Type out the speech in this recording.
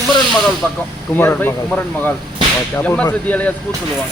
Kumaran Mahal பக்கம். Kumaran Mahal. Kumaran Mahal. Okay, MS Vidyalaya school சொல்லுவாங்க.